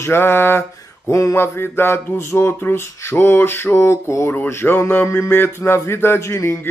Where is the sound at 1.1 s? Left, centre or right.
Left.